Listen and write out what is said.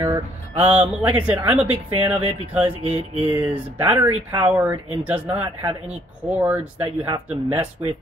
Like I said, I'm a big fan of it because it is battery powered and does not have any cords that you have to mess with.